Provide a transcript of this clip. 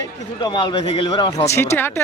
কিছুটা মাল বেঁচে গেলে পরে আমার সিটি হাটে।